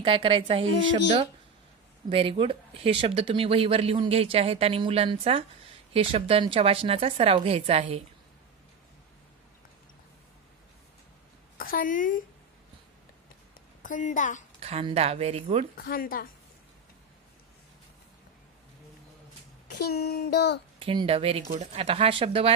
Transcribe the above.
काय करायचं आहे? हे शब्द, व्हेरी गुड. हे शब्द तुम्ही वहीवर लिहून घ्यायचे आहेत आणि मुलांचा हे शब्दांच्या वाचनाचा सराव घ्यायचा आहे. खंदा. खांदा, व्हेरी गुड. खांदा. खिंड. खिंड, व्हेरी गुड. आता हा शब्द.